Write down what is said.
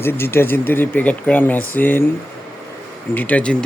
Detergent তৈরি packet করা machine, detergent.